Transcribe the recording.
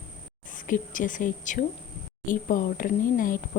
Skip చేసేయచ్చు. ఈ పౌడర్ని నైట్.